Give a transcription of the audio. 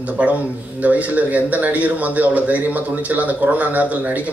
இந்த படம் இந்த வயசில் இருக்க எந்த நடிகரும் வந்து அவ்வளோ தைரியமாக துணிச்சலாக அந்த கொரோனா நேரத்தில் நடிக்க.